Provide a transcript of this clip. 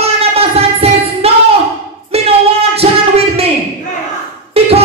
Barnabas and says, no, me no want John with me. Because